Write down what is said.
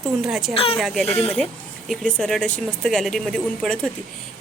ऊन राहायची आमच्या ह्या गॅलरीमध्ये. इकडे सरळ अशी मस्त गॅलरीमध्ये ऊन पडत होती.